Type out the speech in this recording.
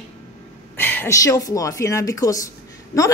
a shelf life, you know, because not